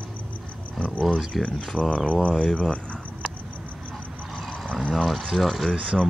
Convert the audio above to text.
It was getting far away, but I know it's out there somewhere.